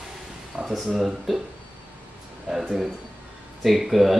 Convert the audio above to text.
啊，这是对，这个。